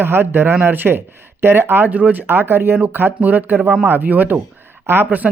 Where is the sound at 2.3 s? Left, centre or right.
Right.